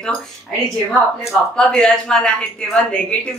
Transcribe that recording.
आणि जेव्हा आपले बाप्पा विराजमान आहेत तेव्हा नेगेटिव्ह.